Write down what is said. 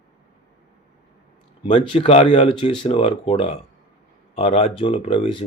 మంచి కార్యాలు చేసిన వారు కూడా ఆ రాజ్యంలో ప్రవేశించారు.